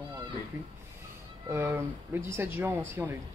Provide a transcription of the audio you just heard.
Depuis. Le 17 juin aussi, on a eu.